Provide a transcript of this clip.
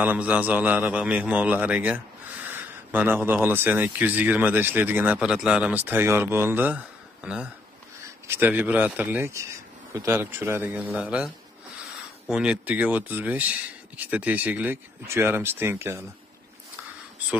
Kanalimiz a'zolari va mehmonlariga mana xudo xohlasa yana 220 da ishlaydigan apparatlarimiz tayyor bo'ldi. Mana ikkita vibratorlik ko'tarib tushiradiganlari 17 ga 35, ikkita teshiklik, 3,5 stenkali.